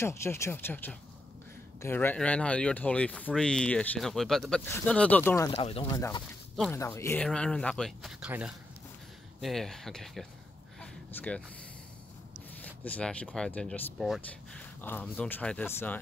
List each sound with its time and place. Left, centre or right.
0.0 s speech: centre
5.5 s speech: left
5.9 s speech: centre
6.5 s speech: centre
10.8 s a sound: centre
12.6 s speech: centre